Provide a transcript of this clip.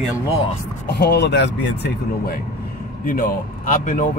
Lost. All of that's being taken away. You know, I've been over